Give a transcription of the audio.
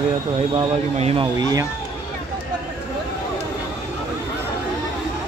तो भाई बाबा की महिमा हुई यहाँ।